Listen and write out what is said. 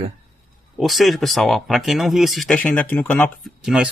Ou seja, pessoal, para quem não viu esses testes ainda aqui no canal que nós